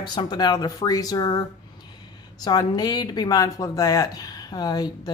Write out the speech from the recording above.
Something out of the freezer. So I need to be mindful of that.